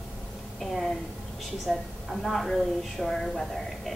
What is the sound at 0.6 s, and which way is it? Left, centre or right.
A woman's voice, centre.